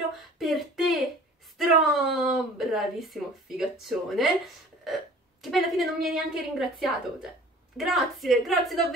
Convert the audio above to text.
Per te, bravissimo figaccione, che poi alla fine non mi hai neanche ringraziato, cioè, grazie, grazie davvero.